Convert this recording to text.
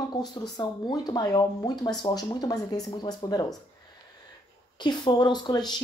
Construção muito maior, muito mais forte, muito mais intensa e muito mais poderosa, que foram os coletivos.